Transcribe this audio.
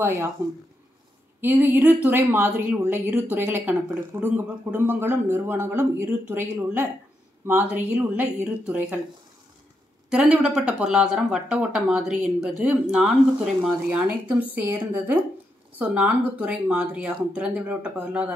ஆகும். இது இரு துறை மாதிரியில் உள்ள இரு துறைகளை கணக்கிடு. குடும்பங்களும் நிறுவனங்களும் இரு துறையில் உள்ள மாதிரியில் உள்ள இரு துறைகள். திறந்துவிடப்பட்ட பொருளாதாரம் வட்ட ஓட்ட மாதிரி என்பது நான்கு துறை மாதிரி, அனைத்தும் சேர்ந்தது. ஸோ நான்கு துறை மாதிரியாகும் திறந்துவிடப்பட்ட பொருளாதாரம்.